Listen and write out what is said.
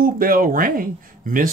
Bell rang, Miss